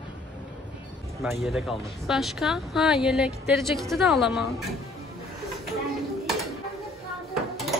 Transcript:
Ben yelek almak istiyorum. Başka? Ha, yelek. Deri ceketi de alamam.